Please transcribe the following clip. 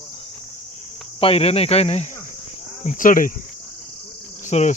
पायऱ्या नाही, काय नाही, पण चढ आहे सरळ.